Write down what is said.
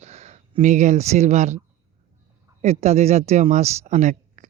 মৃগেল, সিলভার ইত্যাদি জাতীয় মাছ অনেক।